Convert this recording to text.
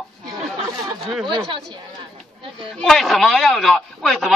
不会翘起来啦。为什么要？为什么？